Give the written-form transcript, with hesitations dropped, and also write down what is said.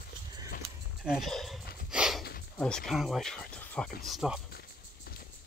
And I just can't wait for it to fucking stop.